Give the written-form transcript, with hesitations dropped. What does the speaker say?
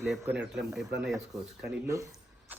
లేపుకొని ఎప్పుడన్నా చేసుకోవచ్చు. కానీ ఇల్లు.